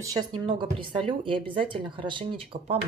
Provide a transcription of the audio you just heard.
Сейчас немного присолю и обязательно хорошенечко помою.